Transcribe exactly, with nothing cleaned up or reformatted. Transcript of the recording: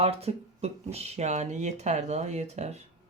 Artık bıkmış yani, yeter daha yeter.